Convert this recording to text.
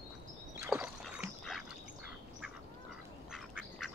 (no speech)